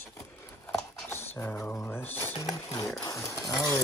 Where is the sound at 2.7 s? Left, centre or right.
Left.